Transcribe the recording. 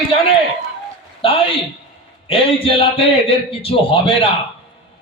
জানে। তাই এই জেলাতে এদের কিছু হবে না।